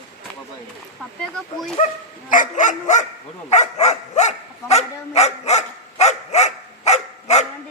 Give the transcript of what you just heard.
പപ്പയൊക്കെ പോയി. അപ്പം.